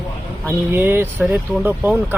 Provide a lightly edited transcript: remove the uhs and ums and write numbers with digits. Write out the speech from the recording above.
आणि हे सरे तोंड पाहून.